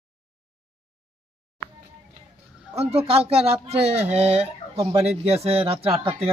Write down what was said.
অন্ত কালকে রাত্রে হ্যাঁ কোম্পানিত গেছে, রাত্রে 8টার থেকে।